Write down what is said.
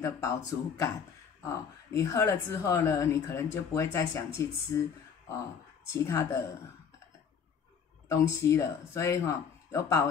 的饱足感哦。你喝了之后呢，你可能就不会再想去吃其他的东西了。所以有饱。